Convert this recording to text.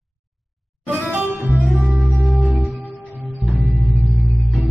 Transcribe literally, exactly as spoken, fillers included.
(no speech)